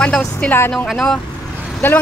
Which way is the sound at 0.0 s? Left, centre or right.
Centre.